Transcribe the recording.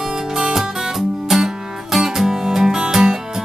(no speech)